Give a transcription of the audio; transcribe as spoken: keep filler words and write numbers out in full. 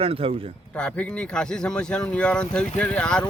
થયું છે? ટ્રાફિકની ખાસી સમસ્યાનું નિવારણ થયું છે. આ રોડ.